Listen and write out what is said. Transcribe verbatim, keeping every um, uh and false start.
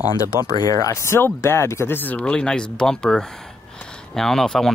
On the bumper here. I feel bad because this is a really nice bumper, and I don't know if I want